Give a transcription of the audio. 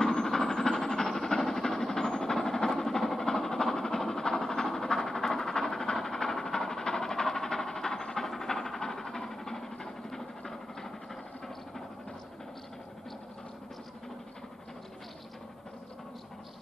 (no speech)